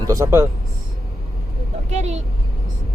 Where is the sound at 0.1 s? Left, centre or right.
Centre.